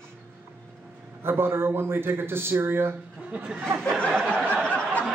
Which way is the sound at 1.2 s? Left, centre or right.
Right.